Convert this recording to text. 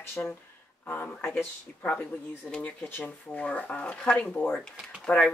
I guess you probably would use it in your kitchen for a cutting board, but I